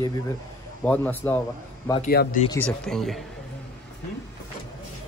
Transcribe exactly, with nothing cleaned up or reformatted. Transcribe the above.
ये भी फिर बहुत मसला होगा। बाकी आप देख ही सकते हैं ये।